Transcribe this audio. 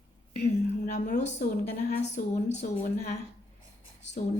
เรามารูดศูนย์กันนะคะ0 0นะคะ0